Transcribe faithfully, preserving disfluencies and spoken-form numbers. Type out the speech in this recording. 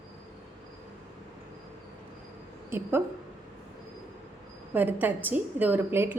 இப்போ வறுத்தாச்சு. இதை ஒரு பிளேட்டில்.